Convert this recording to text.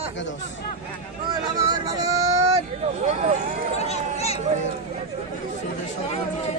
একাদশ।